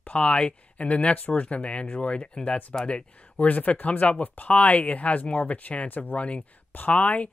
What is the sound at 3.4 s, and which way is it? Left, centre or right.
Speech, left.